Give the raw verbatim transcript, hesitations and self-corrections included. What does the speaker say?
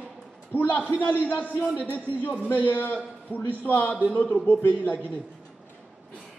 Pour la finalisation des décisions meilleures pour l'histoire de notre beau pays, la Guinée.